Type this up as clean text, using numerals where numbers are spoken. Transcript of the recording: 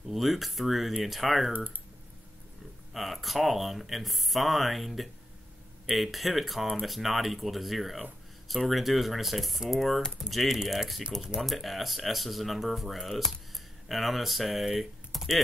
Loop through the entire column and find a pivot column that's not equal to 0. So what we're going to do is we're going to say for JDX equals 1 to S. S is the number of rows. And I'm going to say